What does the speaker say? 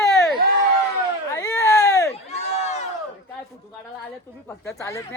आई, काय फोटो काढायला आले तुम्ही? फक्त चालत नाही.